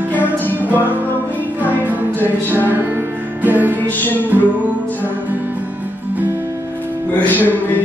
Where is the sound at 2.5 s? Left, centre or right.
Right.